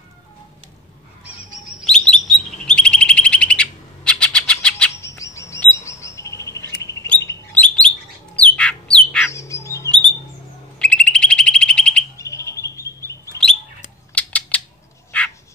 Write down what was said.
(no speech)